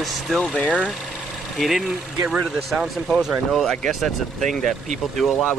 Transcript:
Still there. He didn't get rid of the sound Symposer. I guess that's a thing that people do a lot.